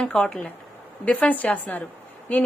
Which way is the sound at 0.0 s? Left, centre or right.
Centre.